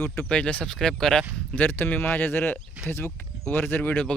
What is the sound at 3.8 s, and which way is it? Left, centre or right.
Speech, left.